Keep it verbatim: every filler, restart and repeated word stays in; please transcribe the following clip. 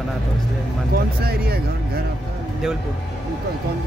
तो इसलिए मन। कौन सा एरिया है घर घर आपका? देवलपुर। कौन?